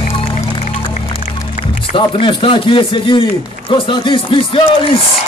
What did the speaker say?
Στα πνευστά, κυρίες και κύριοι, Κωνσταντής Πιστιόλης.